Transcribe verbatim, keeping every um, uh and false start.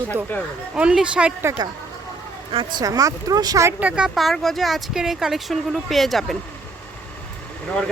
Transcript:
তো অনলি ষাট টাকা। আচ্ছা, মাত্র ষাট টাকা পার গজে আজকের এই কালেকশনগুলো পেয়ে যাবেন।